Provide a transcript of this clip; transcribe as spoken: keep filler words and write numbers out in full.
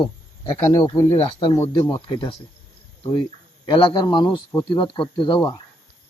এখানে ওপেনলি রাস্তার মধ্যে মদ খাইতেছে। তো ওই এলাকার মানুষ প্রতিবাদ করতে যাওয়া।